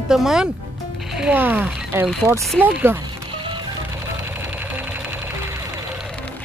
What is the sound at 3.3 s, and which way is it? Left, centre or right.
Music, centre.